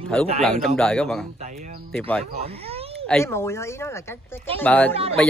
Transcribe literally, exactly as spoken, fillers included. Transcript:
Thử một lần trong đời các bạn ạ. Tuyệt vời. Ê, cái mùi thôi, ý nó là cái cái, cái bà, bây.